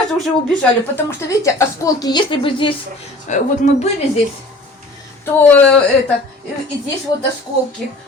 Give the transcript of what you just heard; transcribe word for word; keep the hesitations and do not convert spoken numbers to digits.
Уже убежали, потому что, видите, осколки, если бы здесь, э, вот мы были здесь, то э, это, и и здесь вот осколки.